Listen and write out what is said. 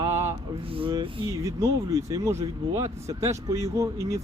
І відновлюється, і може відбуватися теж по його ініціативі.